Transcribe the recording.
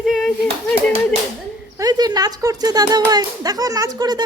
ওই যে নাচ করছে দাদা ভাই, দেখো নাচ করে।